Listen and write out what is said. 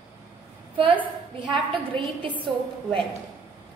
First, we have to grate the soap well.